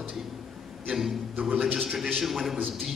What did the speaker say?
In the religious tradition when it was